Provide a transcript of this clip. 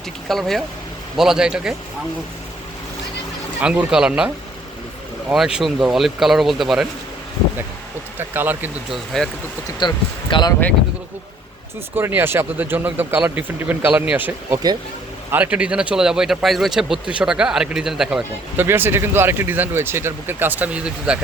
কি কালার ভাইয়া বলা যায় এটাকে? আঙ্গুর কালার না? অনেক সুন্দর, অলিভ কালারও বলতে পারেন। দেখেন প্রত্যেকটা কালার কিন্তু জোস ভাইয়া, কিন্তু প্রত্যেকটা কালার ভাইয়া কিন্তু এগুলো খুব চুজ করে নিয়ে আসে আপনাদের জন্য, একদম colour different different colour নিয়ে আসে। ওকে, আরেকটা ডিজাইনে চলে যাবো। এটার প্রাইস রয়েছে 3200 টাকা। আরেকটা ডিজাইন দেখাবো এখন। তো ভিউয়ার্স, এটা কিন্তু আরেকটা ডিজাইন রয়েছে। এটার বুকের কাজটা আমি যদি একটু দেখাই।